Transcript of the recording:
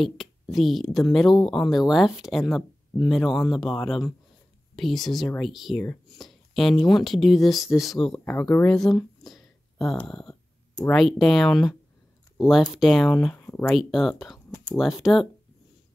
Like the middle on the left and the middle on the bottom pieces are right here. And you want to do this little algorithm, right down, left down, right up, left up.